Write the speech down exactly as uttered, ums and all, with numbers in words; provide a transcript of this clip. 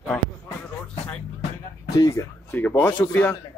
हाँ ठीक है, ठीक है, बहुत शुक्रिया।